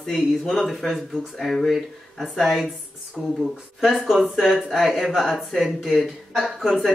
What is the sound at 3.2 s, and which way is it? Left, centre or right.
Speech, right.